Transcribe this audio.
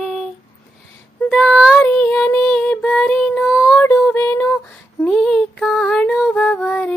ದಾರಿಯನೇ ಬರಿ ನೋಡುವೆನು ನೀ ಕಾಣುವವರೆಗೆ.